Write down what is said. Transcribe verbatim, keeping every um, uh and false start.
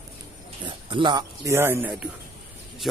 အလှတရားနဲ့အတူ။